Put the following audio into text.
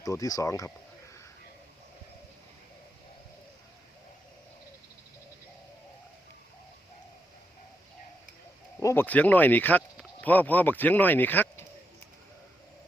ตัวที่สองครับ โอ้บักเสียงน้อยนี่คักพ่อบักเสียงน้อยนี่คัก